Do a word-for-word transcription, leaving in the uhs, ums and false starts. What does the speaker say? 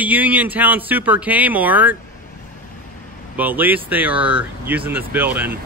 Uniontown Super Kmart. But at least they are using this building.